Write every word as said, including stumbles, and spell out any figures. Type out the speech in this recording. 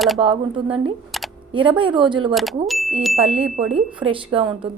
చాలా బాగుంటుందండి. ఇరవై రోజుల వరకు ఈ పల్లీ పొడి ఫ్రెష్గా ఉంటుంది.